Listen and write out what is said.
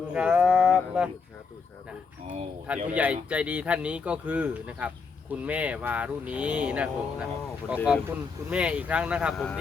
ครับนะ สาธุสาธุ โอ้ ท่านผู้ใหญ่ใจดีท่านนี้ก็คือนะครับ คุณแม่วารุณีนะครับผมนะขอขอบคุณคุณแม่อีกครั้งนะครับผม